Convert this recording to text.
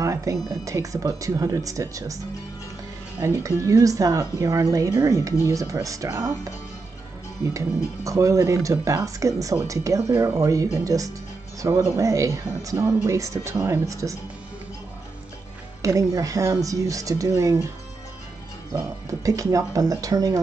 I think it takes about 200 stitches. And you can use that yarn later. You can use it for a strap. You can coil it into a basket and sew it together, or you can just throw it away. It's not a waste of time. It's just getting your hands used to doing the picking up and the turning.